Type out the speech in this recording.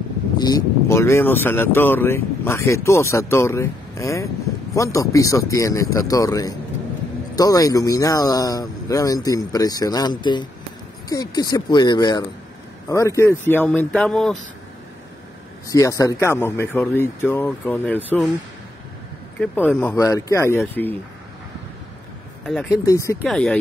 Y volvemos a la torre, majestuosa torre, ¿eh? ¿Cuántos pisos tiene esta torre? Toda iluminada, realmente impresionante. ¿Qué se puede ver? A ver que si aumentamos, si acercamos, mejor dicho, con el zoom, ¿qué podemos ver? ¿Qué hay allí? La gente dice, ¿qué hay ahí?